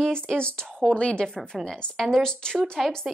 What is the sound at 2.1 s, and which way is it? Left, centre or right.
Speech, centre.